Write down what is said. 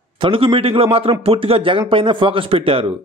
తణుకు మీటింగ్లో మాత్రం పూర్తిగా జగన్ పైనే ఫోకస్ పెట్టారు.